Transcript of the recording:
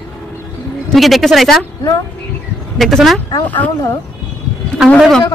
তুমি কি দেখতেছো রাইসা? দেখতেছো না? আঙুল ধরো। আঙুল ধরবো?